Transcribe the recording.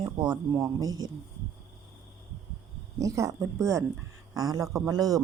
ออนมองไม่เห็น นี่ค่ะเพื่อนๆเราก็มาเริ่ม